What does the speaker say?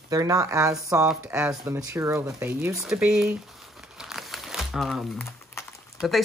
They're not as soft as the material that they used to be. But they